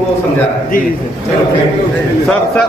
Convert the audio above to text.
वो समझा रहा है। जी। चलो, thank you. Sir.